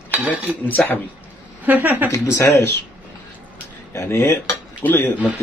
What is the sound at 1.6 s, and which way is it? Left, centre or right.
Speech, right.